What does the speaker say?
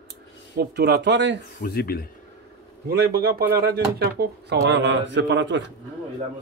Obturatoare fuzibile. Nu le-ai băgat pe alea radio nici acolo? Sau la separator? Nu, le-am.